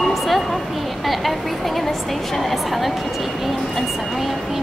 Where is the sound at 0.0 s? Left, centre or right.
Centre.